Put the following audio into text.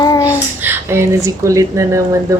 Ayan na si Kulit na naman.